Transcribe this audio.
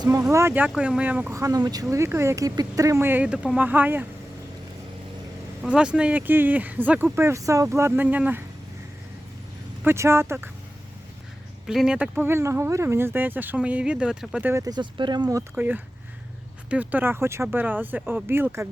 Змогла, дякую моєму коханому чоловікові, який підтримує і допомагає. Власне, який закупив все обладнання на початок. Блін, я так повільно говорю, мені здається, що мої відео треба дивитися з перемоткою в півтора хоча б рази. О, білка.